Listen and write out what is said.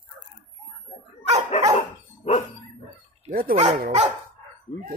Itu banyak, bro.